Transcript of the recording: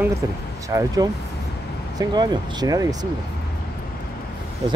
것들을 잘 좀 생각하며 지내야 되겠습니다.